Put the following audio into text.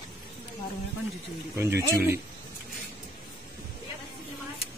Warungnya kan jujuli. Kon jujuli.